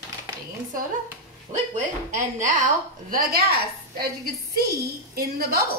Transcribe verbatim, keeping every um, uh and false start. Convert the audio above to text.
Baking soda, liquid, and now the gas, as you can see in the bubble.